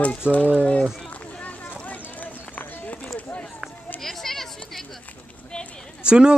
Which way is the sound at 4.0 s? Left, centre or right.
Centre.